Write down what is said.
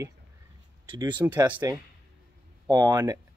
To do some testing on